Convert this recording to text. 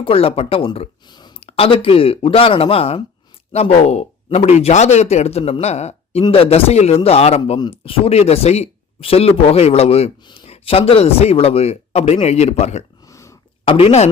கொள்ளப்பட்ட ஒன்று. அதுக்கு உதாரணமாக நம்முடைய ஜாதகத்தை எடுத்துட்டோம்னா இந்த தசையிலிருந்து ஆரம்பம், சூரிய தசை செல்லு போக இவ்வளவு, சந்திர தசை இவ்வளவு அப்படின்னு எழுதியிருப்பார்கள். அப்படின்னா.